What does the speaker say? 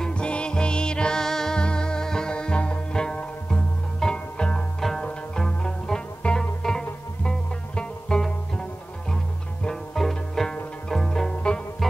حیران.